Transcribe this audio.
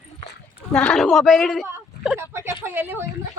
ನಾನು ಮೊಬೈಲ್ ಹಿಡಿದು. ಕೆಪ್ಪ ಕೆಪ್ಪ ಎಲ್ಲಿ ಹೋಯ್ತು?